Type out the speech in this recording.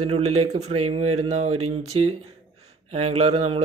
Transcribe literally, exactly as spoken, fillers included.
ഇതിന്റെ ഉള്ളിലേക്ക് ഫ്രെയിം വരുന്ന ഒരു ഇഞ്ച് ആംഗ്ലർ നമ്മൾ.